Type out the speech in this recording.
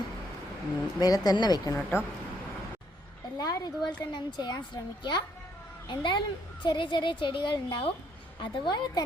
വെയിലത്ത് തന്നെ വെക്കണം കേട്ടോ. എല്ലാവരും ഇതുപോലെ തന്നെ ഒന്ന് ചെയ്യാൻ ശ്രമിക്കുക. എന്തായാലും ചെറിയ ചെറിയ ചെടികൾ ഉണ്ടാവും. അതുപോലെ തന്നെ.